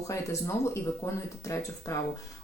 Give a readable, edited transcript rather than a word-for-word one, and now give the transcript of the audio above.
Слухаєте знову і виконуєте третю вправу.